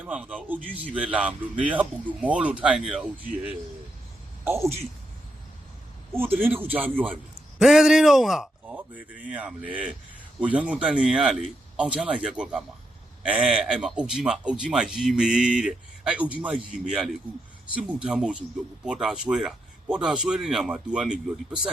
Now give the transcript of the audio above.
မှမတော့အုတ်ကြီးရှိပဲလာမလို့နေရပူလို့မောလို့ထိုင်နေတာအုတ်ကြီးရဲ့။အော်အုတ်ကြီးဟိုသတင်းတစ်ခုကြားပြီးသွားပြီလား။ ဘယ်သတင်းတော့ဟာ။ ဩဘယ်သတင်းရမလဲဟိုရန်ကုန်တန်လျင်ရလေအောင်ချမ်းသာရက်ကွက်ကမှာအဲ့မှာအုတ်ကြီးမရီမေးတဲ့အဲ့အုတ်ကြီးမရီမေးကလေအခုစစ်မှုထမ်းဖို့ဆိုပြီးတော့ပေါ်တာဆွဲတာပေါ်တာဆွဲတဲ့နေရာမှာ तू ကနေပြီးတော့ဒီပတ်စံ။